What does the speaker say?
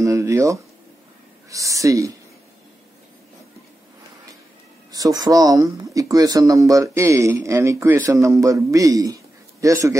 Energy of C. So from equation number A and equation number B, just you